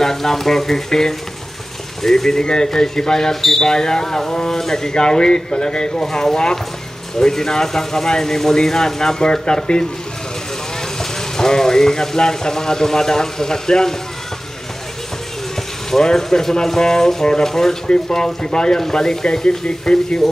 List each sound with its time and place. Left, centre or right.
0.0 s speech: centre
2.3 s speech: left
9.3 s speech: left
11.0 s speech: centre
16.0 s speech: centre
19.8 s speech: left